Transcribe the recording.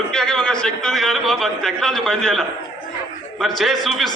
శక్తి ఉంది కానీ బాబు టెక్నాలజీ పనిచేయాల. మరి చేసి చూపిస్తా.